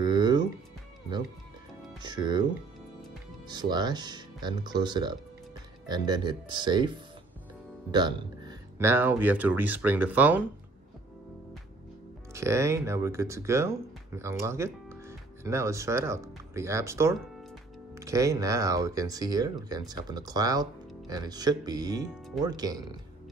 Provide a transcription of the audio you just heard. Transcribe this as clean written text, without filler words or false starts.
True, nope, true, slash, and close it up. And then hit save, done. Now we have to respring the phone. Okay, now we're good to go. Let me unlock it. And now let's try it out. The App Store. Okay, now we can see here, we can tap on the cloud and it should be working.